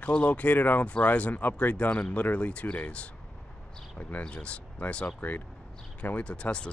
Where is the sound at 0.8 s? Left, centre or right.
Left.